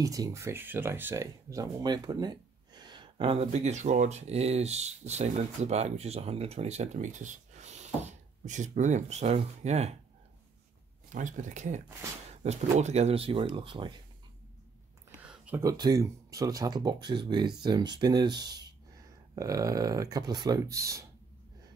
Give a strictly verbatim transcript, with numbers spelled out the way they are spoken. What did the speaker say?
Eating fish, should I say. Is that one way of putting it? And the biggest rod is the same length of the bag, which is a hundred twenty centimeters, which is brilliant. So yeah, nice bit of kit. Let's put it all together and see what it looks like. So I've got two sort of tackle boxes with um, spinners, uh, a couple of floats,